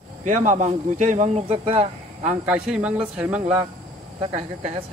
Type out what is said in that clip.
Phiya mama ang duita imang nukjak ta, ang kaisa imang le sai manglak, ta kaisa kaisa.